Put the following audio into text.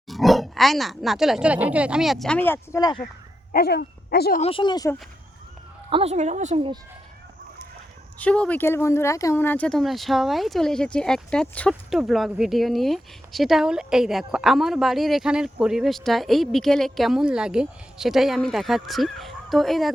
আয় না না, চলে আসো, চলে আসো, চলে আসো, আমি যাচ্ছি, আমি যাচ্ছি, চলে আসো, এসো এসো, আমার সঙ্গে এসো, আমার সঙ্গে এসো, আমার সঙ্গে এসো। শুভ বিকেল বন্ধুরা, কেমন আছো তোমরা সবাই? চলে এসেছি একটা ছোট্ট ব্লগ ভিডিও নিয়ে। সেটা হলো এই দেখো, আমার বাড়ির এখানের পরিবেশটা এই বিকেলে কেমন লাগে সেটাই আমি দেখাচ্ছি। তো এই দেখো।